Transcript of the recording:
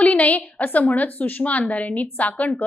नाही असं म्हणत सुषमा अंधारेंनी चाकणकर.